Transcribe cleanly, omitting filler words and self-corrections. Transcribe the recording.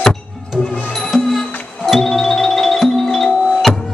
(no speech)